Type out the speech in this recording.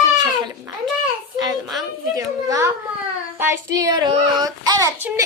Çekelim bence. O zaman videomuza başlıyoruz. Evet, şimdi.